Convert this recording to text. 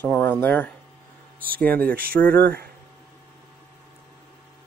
Somewhere around there. Scan the extruder.